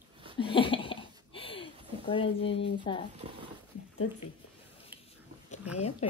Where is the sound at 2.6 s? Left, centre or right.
Centre.